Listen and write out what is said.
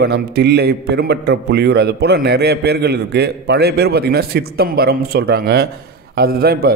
தில்லை, பெரும்பற்ற புலியூர், அது போல் நிறைய பேர்கள் இருக்குது. பழைய பேர் பார்த்திங்கன்னா சித்தம்பரம்னு சொல்கிறாங்க. அதுதான் இப்போ.